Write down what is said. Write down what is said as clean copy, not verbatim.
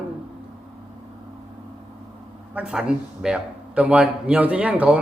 มันฝันแบบแต่ว่าเหี่ยวที่แย่งเขา